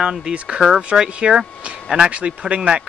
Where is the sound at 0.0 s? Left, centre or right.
Centre.